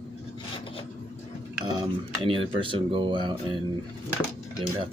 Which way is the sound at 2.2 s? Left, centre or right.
Right.